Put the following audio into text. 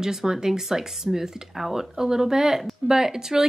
I just want things like smoothed out a little bit, but it's really